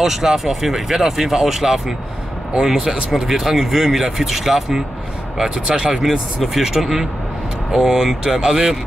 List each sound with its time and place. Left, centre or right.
0.0 s speech: centre
6.0 s speech: centre